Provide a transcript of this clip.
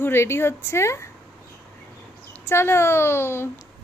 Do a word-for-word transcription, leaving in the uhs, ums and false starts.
Ready হচ্ছে, চলো।